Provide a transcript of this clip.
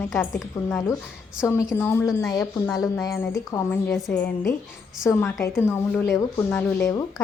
Karthika పున్నాలు. So మీకు నోములు ఉన్నాయా పున్నాలు ఉన్నాయా అనేది కామెంట్ చేసేయండి. సో మాకైతే నోములు లేవు, పున్నాలు లేవు.